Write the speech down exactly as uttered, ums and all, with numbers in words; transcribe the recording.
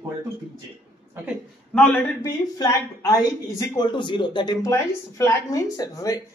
Equal to P J. Okay. Now let it be flag I is equal to zero. That implies flag means